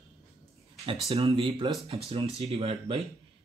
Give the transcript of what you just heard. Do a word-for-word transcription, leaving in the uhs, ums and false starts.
Epsilon V plus epsilon C divide by.